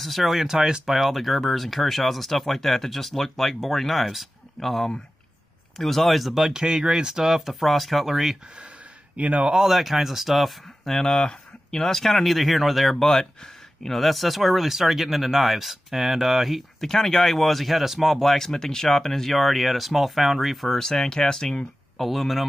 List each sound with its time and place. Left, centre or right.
0.0 s speech: centre
6.5 s speech: right; by 7.5 s centre
7.6 s speech: centre
9.1 s a man's voice: right
9.6 s speech: centre
11.1 s a sound: left
11.8 s speech: centre
13.0 s speech: centre
16.8 s speech: centre
18.6 s speech: left; by 20.5 s centre
20.6 s speech: centre
22.0 s speech: centre